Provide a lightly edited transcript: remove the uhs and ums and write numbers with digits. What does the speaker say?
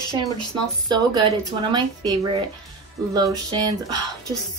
Which smells so good. It's one of my favorite lotions. Oh, just